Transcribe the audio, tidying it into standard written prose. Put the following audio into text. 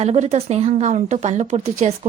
నలుగురితో స్నేహంగా ఉంటూ పనులు పూర్తి చేసుకుంటారు.